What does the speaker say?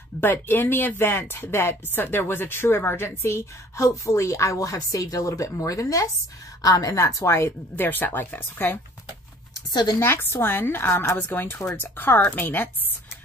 But in the event that there was a true emergency, hopefully I will have saved a little bit more than this. And that's why they're set like this, okay? So the next one, I was going towards car maintenance.